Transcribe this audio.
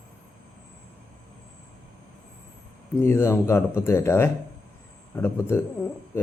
ഇനി ഇത് നമുക്ക് അടുപ്പത്ത് കയറ്റാവേ. അടുപ്പത്ത്.